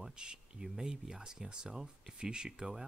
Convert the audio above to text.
Watch, you may be asking yourself if you should go out.